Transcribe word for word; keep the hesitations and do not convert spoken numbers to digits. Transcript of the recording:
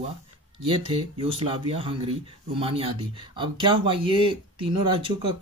हुआ। ये थे युगोस्लाविया, हंगरी, रोमानिया आदि। अब क्या हुआ, ये तीनों राज्यों का।